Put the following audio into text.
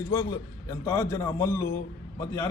ನಿಜವಾಗ್ಲೂ ಎಂಥ ಜನ ಮಲ್ಲು ಮತ್ತು ಯಾರು.